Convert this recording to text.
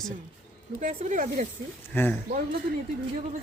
লুকায় আছে বলে বাঁধি রাখছি। হ্যাঁ। বড়গুলো তো নিয়ে তুই ভিডিও করবে।